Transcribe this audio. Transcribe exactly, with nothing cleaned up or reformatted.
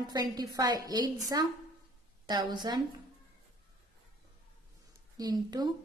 Twenty five eight za thousand into.